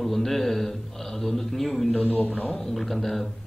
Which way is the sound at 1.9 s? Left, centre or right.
Left.